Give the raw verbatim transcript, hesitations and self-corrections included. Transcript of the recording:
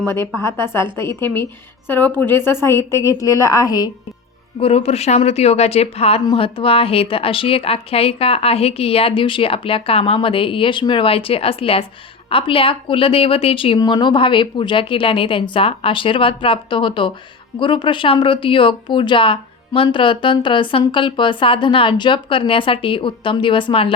मध्ये पाहत असाल तर इथे मी सर्व पूजेचं साहित्य घेतलेलं आहे. गुरुपुरुषामृत योगाचे फार महत्त्व आहे. तर अशी एक आख्यायिका आहे की या दिवशी आपल्या कामामध्ये यश मिळवायचे असल्यास आपल्या कुलदेवतेची मनोभावे पूजा केल्याने त्यांचा आशीर्वाद प्राप्त होतो. गुरुपुरुषामृत योग पूजा, मंत्र, तंत्र, संकल्प, साधना, जप करण्यासाठी उत्तम दिवस मानला.